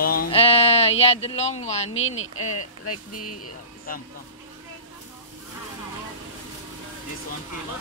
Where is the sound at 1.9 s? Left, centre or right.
Left.